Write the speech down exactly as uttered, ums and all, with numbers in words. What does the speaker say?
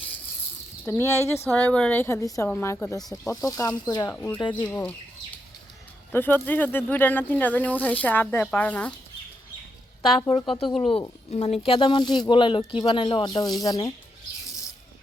তো নিয়ে এই যে সরাই বড়াই রেখা দিচ্ছে। আমার মায়ের কথা কত কাম করে উল্টাই দিব। তো সত্যি সত্যি দুইটা না তিনটা জানি উঠাইছে, আর দেয় পারে না। তারপর কতগুলো মানে কেদামাটি গোলাইলো, কি বানাইলো অড্ডা ওই জানে।